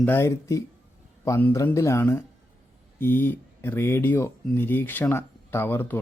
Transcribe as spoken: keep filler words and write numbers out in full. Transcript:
രണ്ടായിരത്തി പന്ത്രണ്ടിലാണ് ഈ റേഡിയോ നിരീക്ഷണ ടവർ.